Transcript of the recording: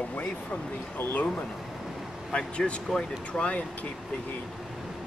Away from the aluminum. I'm just going to try and keep the heat.